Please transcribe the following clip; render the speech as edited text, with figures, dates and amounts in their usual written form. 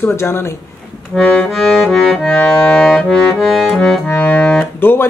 बाद जाना नहीं। दो बार।